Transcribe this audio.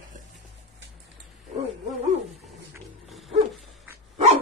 (no speech)